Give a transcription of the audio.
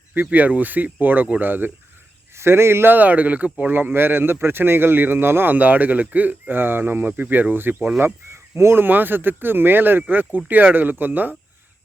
PPR ஊசி போடக்கூடாது. சினை இல்லாத ஆடுகளுக்கு போடலாம். வேறு எந்த பிரச்சனைகள் இருந்தாலும் அந்த ஆடுகளுக்கு நம்ம பிபிஆர் ஊசி போடலாம். 3 மாதத்துக்கு மேலே இருக்கிற குட்டி ஆடுகளுக்கும் தான்.